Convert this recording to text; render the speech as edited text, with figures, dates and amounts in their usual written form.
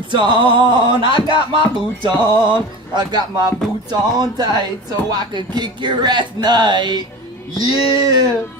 On, I got my boots on. I got my boots on tight so I could kick your ass night. Yeah.